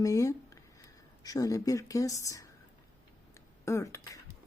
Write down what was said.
Şöyle bir kez ördük.